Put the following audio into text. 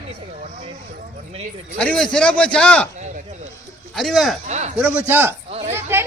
அறிவு சிறப்போச்சா? அறிவு சிறப்புச்சா?